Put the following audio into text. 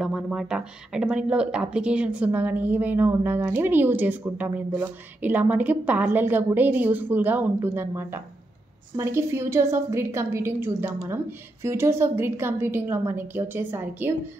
అనమాట. అంటే మన ఇంట్లో అప్లికేషన్స్ ఉన్నా కానీ ఏవైనా ఉన్నా కానీ వీటిని యూజ్ చేసుకుంటాం ఇందులో. ఇలా మనకి ప్యారలల్గా కూడా ఇది యూస్ఫుల్గా ఉంటుందన్నమాట. మనకి futures of grid computing చూద్దాం మనం. Futures of grid కంప్యూటింగ్లో మనకి వచ్చేసరికి